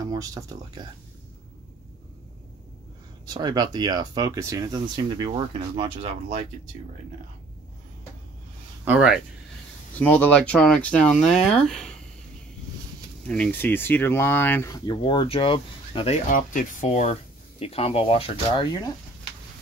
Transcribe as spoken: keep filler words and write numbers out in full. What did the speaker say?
More stuff to look at. Sorry about the uh, focusing. It doesn't seem to be working as much as I would like it to right now. All right, some old electronics down there. And you can see cedar line, your wardrobe. Now they opted for the combo washer dryer unit.